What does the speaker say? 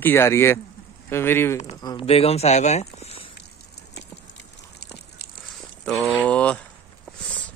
की जा रही है। तो मेरी बेगम साहिबा हैं। तो।